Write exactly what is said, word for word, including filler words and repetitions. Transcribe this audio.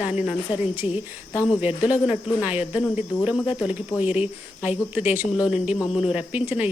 దానిని అనుసరించి తాము వ్యర్థులగునట్లు నా యొద్ద నుండి దూరముగా తొలగిపోయిరి. ఐగుప్తు దేశంలో నుండి మమ్మును రప్పించిన.